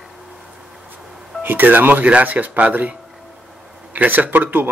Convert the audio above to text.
Y te damos gracias, Padre. Gracias por tu